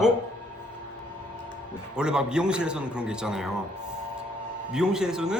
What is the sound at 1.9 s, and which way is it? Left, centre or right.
Speech, centre.